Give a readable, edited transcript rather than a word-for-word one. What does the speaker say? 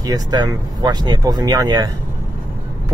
Jestem właśnie po wymianie.